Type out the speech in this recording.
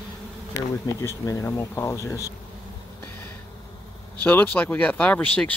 Bear with me just a minute, I'm gonna pause this. So it looks like we got 5 or 6